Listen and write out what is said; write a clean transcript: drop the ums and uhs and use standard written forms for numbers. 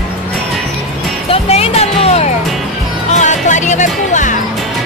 Tô vendo, amor. Ó, a Clarinha vai pular.